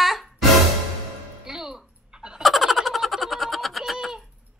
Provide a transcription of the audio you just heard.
Lu. Ikaw ang tumawag eh.